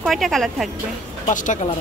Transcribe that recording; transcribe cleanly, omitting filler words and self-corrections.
কয়টা কালার থাকবে? 5টা কালার।